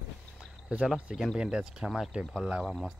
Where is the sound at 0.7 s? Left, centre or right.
Centre.